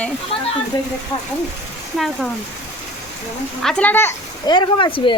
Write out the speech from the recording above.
না, খাবো না। আঁচলাটা এরকম আসবে।